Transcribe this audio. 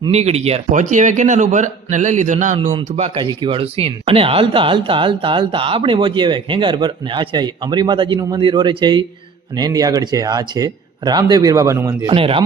નીકળી ગયા. પહોંચી હવે કેનાલ ઉપર અને લઈ લીધો નાનું અમથું બાકાજી વાળું સીન. અને હાલતા હાલતા હાલતા હાલતા આપણે પહોંચી હવે ખેંગાર પર. અને આ છે અમરી માતાજીનું મંદિર ઓરે છે અને એની આગળ છે આ છે રામદેવ પીર બાબાનું મંદિર. અને રામ.